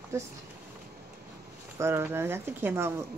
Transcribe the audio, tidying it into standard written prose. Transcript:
Just photos, and it actually came out.